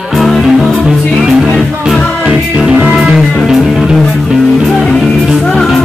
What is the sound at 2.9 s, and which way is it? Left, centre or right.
Music, centre.